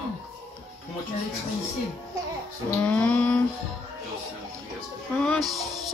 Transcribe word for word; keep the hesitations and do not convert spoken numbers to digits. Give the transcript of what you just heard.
Too much Very expensive. Mm. Just uh, Ah,